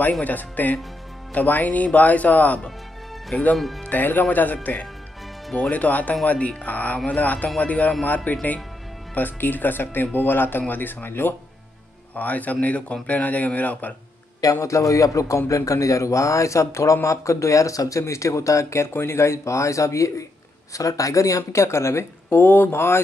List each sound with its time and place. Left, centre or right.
0.2 s a man's voice: left
3.5 s speech: centre
3.9 s a man's voice: left
14.4 s a man's voice: left